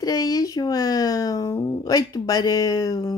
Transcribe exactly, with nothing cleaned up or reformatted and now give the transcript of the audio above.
Aí, João. Oi, tubarão.